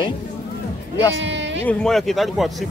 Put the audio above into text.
Hein? E os molhos aqui, tá de quanto?